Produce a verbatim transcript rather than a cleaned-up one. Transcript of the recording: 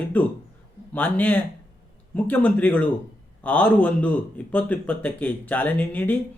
ಇದ್ದು, ಮಾನ್ಯ ಮುಖ್ಯಮಂತ್ರಿಗಳು ಆರು ಒಂದು ಇಪ್ಪತ್ತು ಇಪ್ಪತ್ತಕ್ಕೆ ಚಾಲನೆ ನೀಡಿ.